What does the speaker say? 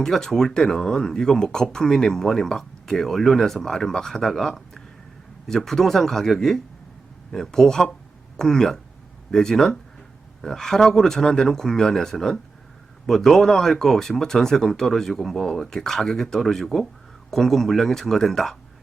경기가 좋을 때는 이거 뭐 거품이니 뭐니 막 이렇게 언론에서 말을 막 하다가 이제 부동산 가격이 보합 국면 내지는 하락으로 전환되는 국면에서는 뭐 너나 할 거 없이 뭐 전세금이 떨어지고 뭐 이렇게 가격이 떨어지고 공급 물량이 증가된다.